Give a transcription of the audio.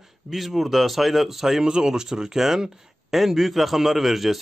Biz burada sayımızı oluştururken en büyük rakamları vereceğiz.